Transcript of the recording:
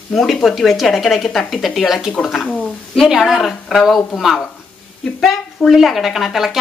മൂടി പൊത്തി വെച്ച് ഇടയ്ക്കിടയ്ക്ക് തട്ടി തട്ടി ഇളക്കി കൊടുക്കണം. ഇങ്ങനെയാണ് റവ ഉപ്പുമാവ്. ഇപ്പം ഫുള്ളിലാണ് കിടക്കണ, തിളയ്ക്കാൻ.